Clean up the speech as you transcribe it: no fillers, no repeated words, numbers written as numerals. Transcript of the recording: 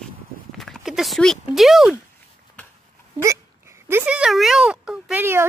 Get the sweet dude. This is a real video.